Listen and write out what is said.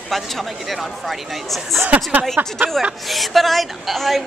By the time I get in on Friday nights, it's too late to do it. But I